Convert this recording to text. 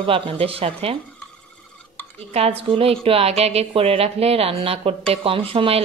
আপনাদের সাথে। এই কাজগুলো একটু আগে আগে করে রাখলে রান্না করতে কম সময়।